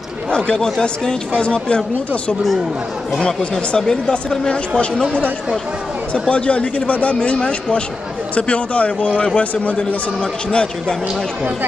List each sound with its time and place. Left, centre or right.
0.7 s speech: centre
3.7 s speech: centre
6.1 s speech: left
10.5 s speech: left